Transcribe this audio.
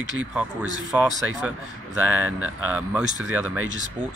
Parkour is far safer than most of the other major sports.